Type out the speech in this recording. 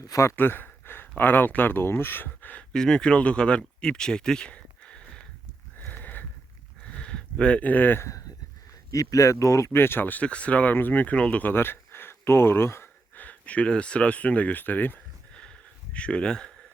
Farklı aralıklarda olmuş. Biz mümkün olduğu kadar ip çektik. Ve iple doğrultmaya çalıştık. Sıralarımız mümkün olduğu kadar doğru. Şöyle sıra üstünü de göstereyim. Şöyle.